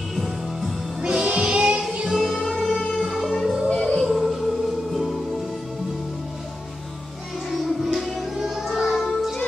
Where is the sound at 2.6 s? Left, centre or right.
Centre.